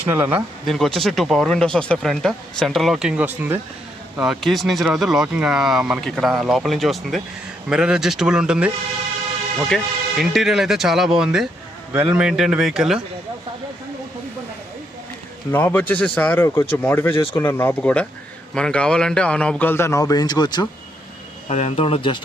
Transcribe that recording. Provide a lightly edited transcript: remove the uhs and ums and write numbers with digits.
అన్న. దీనికి వచ్చేసి 2 పవర్ విండోస్ వస్తాయి, front central locking వస్తుంది. కీస్ నుంచి రాదు, లాకింగ్ మనకి ఇక్కడ లోపల నుంచి వస్తుంది. మిర్రర్ అడ్జస్టబుల్ ఉంటుంది. ఓకే, ఇంటీరియర్ అయితే చాలా బాగుంది, well maintained vehicle. Knob వచ్చేసి సార్ కొంచెం మాడిఫై చేసుకున్నారు నాబ్ కూడా. మనం కావాలంటే ఆ నాబ్ కావాలితే ఆ నాబ్ వేయించుకోవచ్చు. అది ఎంత ఉండదు, జస్ట్.